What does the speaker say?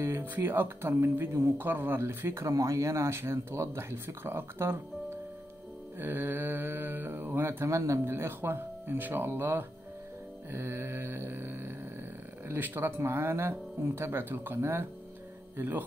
في أكتر من فيديو مكرر لفكرة معينة عشان توضح الفكرة أكتر. ونتمنى من الإخوة إن شاء الله الاشتراك معانا ومتابعة القناة. الأخوة.